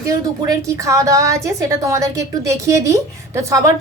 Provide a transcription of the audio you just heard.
দুপুরের কি খাওয়া দাওয়া আছে সেটা তোমাদেরকে একটু দেখিয়ে দিই। তো সবার।